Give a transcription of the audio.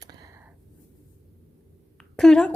คือถ้า